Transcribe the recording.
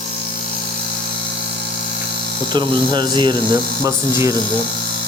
Motorumuzun herzi yerinde, basıncı yerinde.